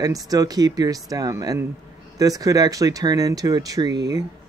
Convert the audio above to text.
And still keep your stem. And this could actually turn into a tree.